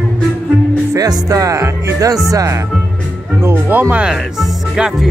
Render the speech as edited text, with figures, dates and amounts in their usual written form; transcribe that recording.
Festa e dança no Omas Café.